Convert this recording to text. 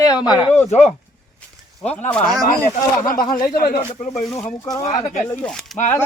હવે મારા. જો. હો? અને વાહન બહાન લેતા વાહન બાહન લઈ જાઓ બધો. પેલું બૈણું હમું કરો મારે તો ઘેર લઈ જાઓ. મારા.